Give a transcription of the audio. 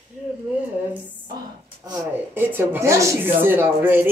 Goodness. All right. It's a There she go. Sit already.